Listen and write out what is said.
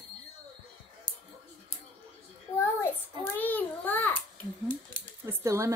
Whoa, it's green. Look. It's the lemon.